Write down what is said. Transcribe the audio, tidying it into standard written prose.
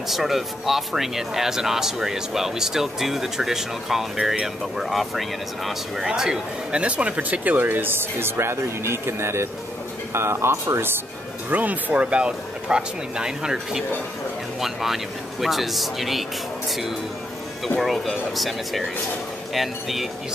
Sort of offering it as an ossuary as well. We still do the traditional columbarium, but we're offering it as an ossuary too. And this one in particular is rather unique in that it offers room for about approximately 900 people in one monument, which is unique to the world of cemeteries. And you